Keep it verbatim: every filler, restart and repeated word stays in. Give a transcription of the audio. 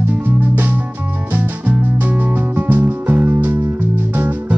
(no speech)